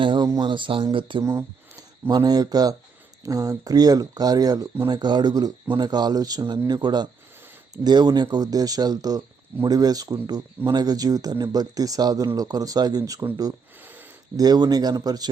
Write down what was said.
మన సాంగత్యము, మన యొక్క క్రియలు, కార్యాలు, మన యొక్క అడుగులు, మన యొక్క ఆలోచనలు అన్నీ కూడా దేవుని యొక్క ఉద్దేశాలతో ముడివేసుకుంటూ మన యొక్క జీవితాన్ని భక్తి సాధనలో కొనసాగించుకుంటూ దేవుని గనపరిచే.